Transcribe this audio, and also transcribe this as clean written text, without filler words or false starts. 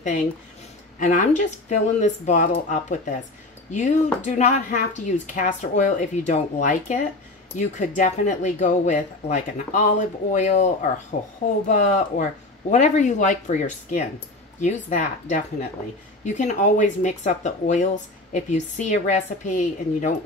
And I'm just filling this bottle up with this. You do not have to use castor oil if you don't like it. You could definitely go with like an olive oil or jojoba or whatever you like for your skin. Use that, definitely. You can always mix up the oils if you see a recipe and you don't